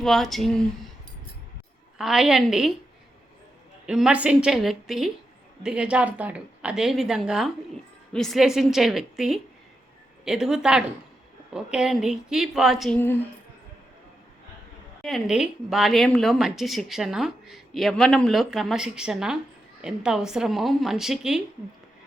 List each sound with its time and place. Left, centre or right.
0.0 s a woman's voice: centre
2.0 s a woman's voice: centre
3.8 s a woman's voice: centre
15.0 s a woman's voice: centre